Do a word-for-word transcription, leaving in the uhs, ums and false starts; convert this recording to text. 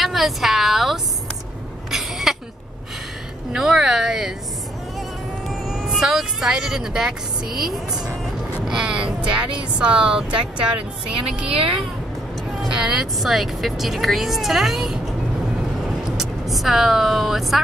Grandma's house. And Nora is so excited in the back seat, and Daddy's all decked out in Santa gear, and it's like fifty degrees today, so it's not